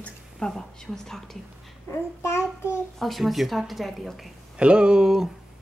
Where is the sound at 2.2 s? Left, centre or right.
Left.